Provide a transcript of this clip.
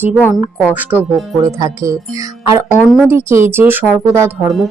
জীবন কষ্ট ভোগ করে থাকে। আর অন্যদিকে যে সর্বদা ধর্ম